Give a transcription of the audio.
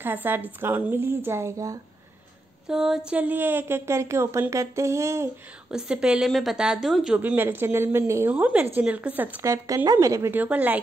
खासा डिस्काउंट मिल ही जाएगा। तो चलिए एक एक करके ओपन करते हैं। उससे पहले मैं बता दूं, जो भी मेरे चैनल में नए हो मेरे चैनल को सब्सक्राइब करना, मेरे वीडियो को लाइक।